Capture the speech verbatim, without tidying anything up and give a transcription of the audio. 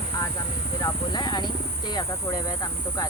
आज आम्ही इथे राबवला आहे आणि ते आता थोड्या वेळात आम्ही तो कार्यक्रम.